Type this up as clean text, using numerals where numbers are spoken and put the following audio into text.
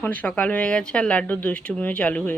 এখন সকাল হয়ে গেছে আর লাড্ডুর দুষ্টুমিও চালু হয়ে।